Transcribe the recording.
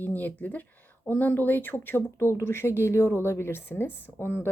İyi niyetlidir. Ondan dolayı çok çabuk dolduruşa geliyor olabilirsiniz. Onu da